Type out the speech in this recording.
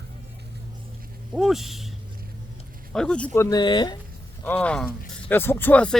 오씨. 아이고 죽겠네. 야, 속초 왔어요.